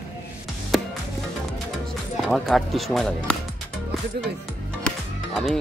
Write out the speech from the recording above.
আমার কাটতে সময় লাগে না। আমি।